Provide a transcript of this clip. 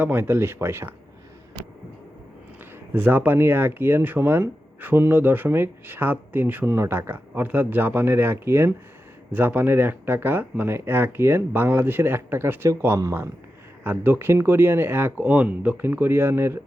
45 পয়সা। জাপানি 1 ইয়েন সমান 0.730 টাকা, অর্থাৎ জাপানের 1 ইয়েন জাপানের 1 টাকা মানে 1 ইয়েন বাংলাদেশের 1 টাকার চেয়েও কম মান। আর দক্ষিণ কোরিয়ানের 1 ওন, দক্ষিণ কোরিয়ানের